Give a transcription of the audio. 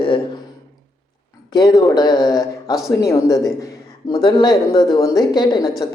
கேதுவோட அஸ்வினி வந்தது. முதல்ல இருந்தது வந்து கேட்டை நட்சத்திரம்.